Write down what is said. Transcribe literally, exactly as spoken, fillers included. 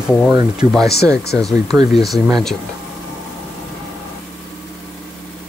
Four and a two by six, as we previously mentioned.